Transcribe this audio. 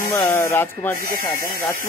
हम राजकुमार जी के साथ हैं। राजकुमार।